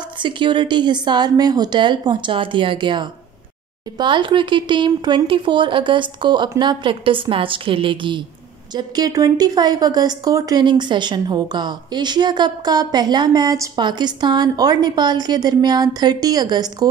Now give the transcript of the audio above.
Security Hisar में hotel पहुंचा दिया गया। नेपाल क्रिकेट टीम 24 अगस्त को अपना प्रैक्टिस मैच खेलेगी, जबकि 25 अगस्त को ट्रेनिंग सेशन होगा। एशिया कप का पहला मैच पाकिस्तान और नेपाल के दरमियान 30 अगस्त को।